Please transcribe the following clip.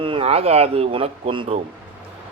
ஆகாது உனக்கொன்றும்.